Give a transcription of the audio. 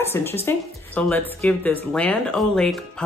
That's interesting. So let's give this Land O'Lake.